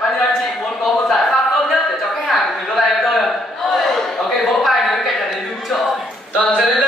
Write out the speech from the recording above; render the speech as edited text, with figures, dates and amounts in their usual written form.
Bao nhiêu anh chị muốn có một giải pháp tốt nhất để cho khách hàng của mình, giơ tay em tôi? Ok, vỗ tay người bên cạnh là đến đúng chỗ. Toàn sẽ đến.